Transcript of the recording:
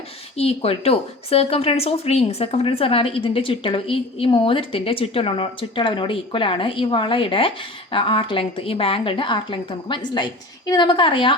Equal to circumference of ring. Circumference പറഞ്ഞാൽ ഇതിന്റെ ചുറ്റളവ്, ഈ മോതിരത്തിന്റെ ചുറ്റളവിനോട് ഈക്വൽ ആണ് ഈ വളയുടെ ആർക്ക് ലെങ്ത്, ഈ ബാങ്കിളുടെ ആർക്ക് ലെങ്ത് നമുക്ക് മനസ്സിലായി. ഇനി നമുക്കറിയാം.